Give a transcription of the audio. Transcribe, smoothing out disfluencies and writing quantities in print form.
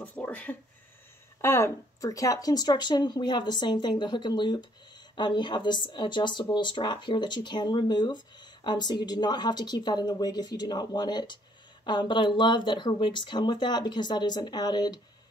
The floor. For cap construction, we have the same thing, the hook and loop. You have this adjustable strap here that you can remove, so you do not have to keep that in the wig if you do not want it. But I love that her wigs come with that because that is an added